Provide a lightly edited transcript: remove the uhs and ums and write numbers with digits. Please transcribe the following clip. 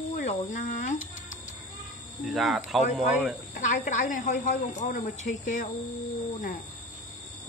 យលយណា ពីសាធំហ្មង ក្តៅក្តៅនេះហុយហុយបងប្អូនមកឈីគេអូណែ។